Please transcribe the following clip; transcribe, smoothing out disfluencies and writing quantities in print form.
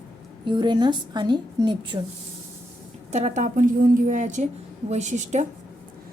Uranus आणि Neptune. तर आता आपण लिहून घेऊया याचे वैशिष्ट्य.